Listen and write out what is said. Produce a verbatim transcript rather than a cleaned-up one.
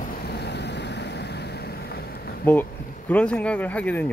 뭐 그런 생각을 하게 된.